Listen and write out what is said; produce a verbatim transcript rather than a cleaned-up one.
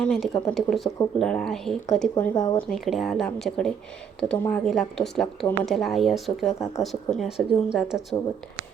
माहिती का, पण तिकडचं खूप लळा आहे. कधी कोणी गावावरून इकडे आला आमच्याकडे तर तो मागे लागतोच लागतो. मग त्याला आई असो किंवा काका असो, कोणी असं घेऊन जातात सोबत.